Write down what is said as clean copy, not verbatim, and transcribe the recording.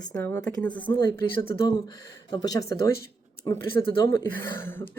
Вона так і не заснула і прийшла додому. Там почався дощ. Ми прийшли додому, і